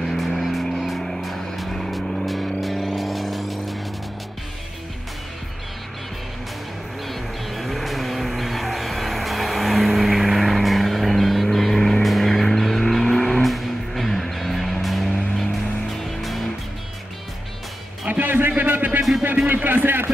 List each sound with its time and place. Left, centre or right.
0.0 s vehicle: centre
7.1 s vehicle: centre
16.2 s music: centre
18.0 s music: right